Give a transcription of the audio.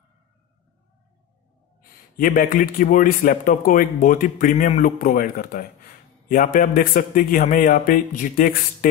ये backlit keyboard इस laptop को एक बहुत ही premium look provide करता है। यहाँ पे आप देख सकते हैं कि हमें यहाँ पे GTX